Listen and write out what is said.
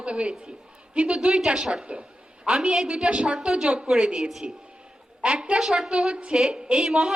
হয়েছি, কিন্তু দুইটা শর্ত, আমি এই দুইটা শর্ত যোগ করে দিয়েছি। একটা শর্ত হচ্ছে এই মহা